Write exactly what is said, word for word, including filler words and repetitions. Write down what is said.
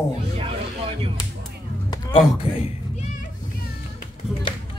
Ok.